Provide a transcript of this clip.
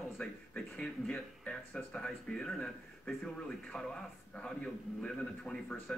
They can't get access to high-speed internet. They feel really cut off. How do you live in the 21st century?